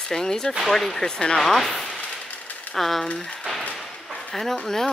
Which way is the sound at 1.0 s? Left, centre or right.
Left.